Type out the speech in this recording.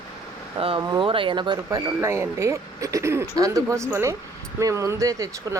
మూర 80 రూపాయలు ఉన్నాయండి. అందుకోసమని మేము ముందే తెచ్చుకున్నాం.